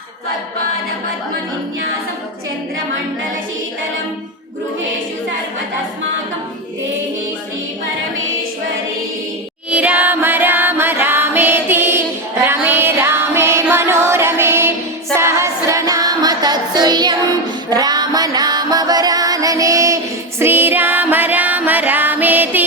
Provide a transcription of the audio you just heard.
త్వత్పాదపద్మవిన్యాసం చంద్రమండలశీతలం గృహేషు సర్వతస్మాకం దేహి శ్రీ పరమేశ్వరి. రామ రామ రామేతి రమే రామే మనోరమే సహస్రనామ తత్తుల్యం రామ నామ వరాననే. శ్రీరామ రామ రామేతి.